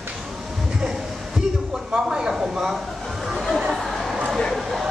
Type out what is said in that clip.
ที่ทุกคนมอบให้กับผมครับ